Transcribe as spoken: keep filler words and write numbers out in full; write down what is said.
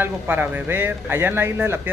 Algo para beber. Allá en la isla de la Piedra.